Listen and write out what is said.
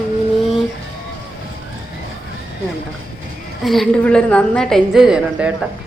അങ്ങനെ കണ്ടോ, രണ്ട് പിള്ളേർ നന്നായിട്ട് എൻജോയ് ചെയ്യുന്നുണ്ട് കേട്ടോ.